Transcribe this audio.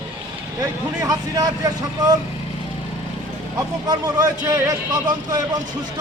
এই খুনি হাসিনার যে সকল অপকর্ম রয়েছে এর তদন্ত এবং সুষ্ঠু।